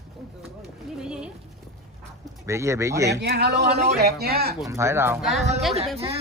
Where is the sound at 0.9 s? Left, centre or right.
Centre.